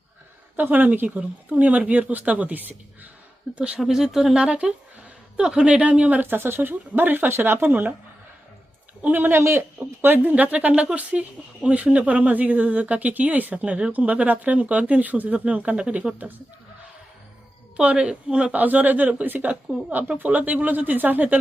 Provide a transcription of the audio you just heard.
তখন আমি কি করব? তুমি আমার বিয়ের প্রস্তাবও দিচ্ছে, তো স্বামী যদি তোরা না রাখে, তখন এটা আমি আমার চাচা শ্বশুর বাড়ির পাশের আপনও না, উনি মানে আমি কয়েকদিন রাত্রে কান্না করছি, উনি শুনে পরে মাঝে গেছে যে, কাকি কি হয়েছে আপনার এরকমভাবে রাত্রে আমি কয়েকদিন শুনছি যে আপনি কান্নাকাটি করতেছে। পরে ওনার পা জড়ে ধরে কইছি, কাকু আপনার পোলাতে এগুলো যদি জানে তাহলে।